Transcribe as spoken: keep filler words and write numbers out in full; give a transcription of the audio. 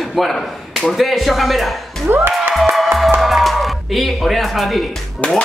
Bueno, con ustedes Johan Vera y Oriana Sabatini.